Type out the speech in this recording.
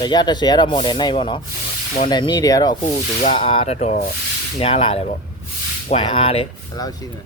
110ကတော့ model 9ပေါ့နော်။ model မြင့်တွေကတော့အခုသူကအားတော်တော်များလာတယ်ပေါ့။ကွိုင်အားလေ ဘယ်လောက်ရှိလဲ။